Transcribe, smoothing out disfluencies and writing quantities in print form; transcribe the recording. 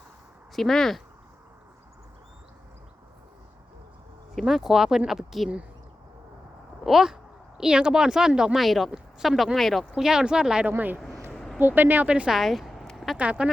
สิมาขอเพิ่นเอาไปกิน โอ้ อีหยังกะบ่ออนซอนดอกไม้ดอก ส่ำดอกไม้ดอก คุณยายออนซอนหลายดอกไม้ ปลูกเป็นแนวเป็นสาย อากาศก็น่า